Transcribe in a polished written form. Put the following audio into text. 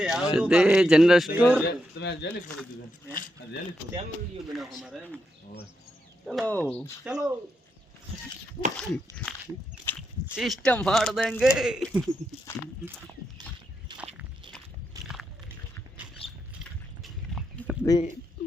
સિદ્ધિ general store. તમે jelly ખોલી દીધું, જેલી. ચલો. ચલો. સિસ્ટમ ફાડ દેંગે. अभी।